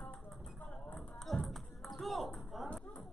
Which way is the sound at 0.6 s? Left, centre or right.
Left.